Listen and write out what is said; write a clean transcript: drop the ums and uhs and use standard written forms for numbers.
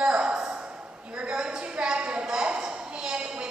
Girls, you are going to grab their left hand with